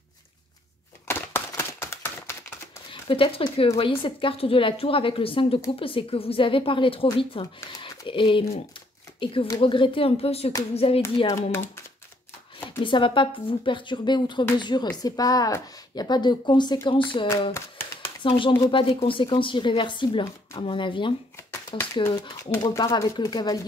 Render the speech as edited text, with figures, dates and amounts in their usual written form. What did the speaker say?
Peut-être que, vous voyez, cette carte de la tour avec le 5 de coupe, c'est que vous avez parlé trop vite et que vous regrettez un peu ce que vous avez dit à un moment. Mais ça va pas vous perturber outre mesure. C'est pas, il n'y a pas de conséquences, ça n'engendre pas des conséquences irréversibles, à mon avis. Hein, parce que on repart avec le cavalier.